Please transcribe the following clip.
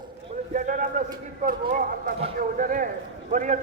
বলে যেটার আমরা জিকির করবো আল্লাহ পাকে ওটারে।